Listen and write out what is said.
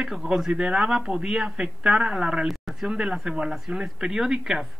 Que consideraba podía afectar a la realización de las evaluaciones periódicas.